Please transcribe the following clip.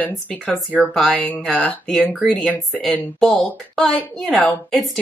Because you're buying the ingredients in bulk, but you know, it's